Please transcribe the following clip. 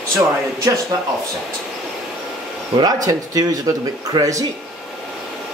So I adjust that offset. What I tend to do is a little bit crazy.